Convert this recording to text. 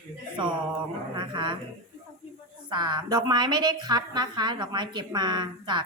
สองนะคะ สามดอกไม้ไม่ได้คัดนะคะ ดอกไม้เก็บมาจาก